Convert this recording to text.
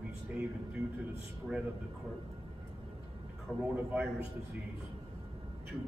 East Haven due to the spread of the coronavirus disease.